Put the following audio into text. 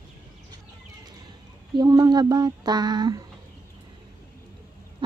Yung mga bata.